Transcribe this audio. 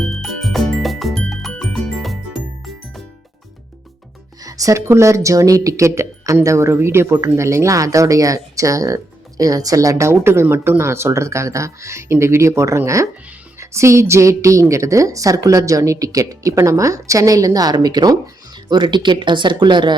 Circular journey ticket அந்த ஒரு video போட்டிருந்தேன் இல்லைங்களா, அதோடைய சில டவுட்டுகள் மட்டும் நான் சொல்கிறதுக்காக தான் இந்த வீடியோ போடுறேங்க. சிஜேடிங்கிறது circular journey ticket. இப்போ நம்ம சென்னையிலேருந்து ஆரம்பிக்கிறோம். ஒரு டிக்கெட் சர்க்குலர்.